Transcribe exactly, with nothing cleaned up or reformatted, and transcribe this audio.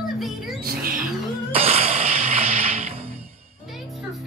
Elevator. Thanks for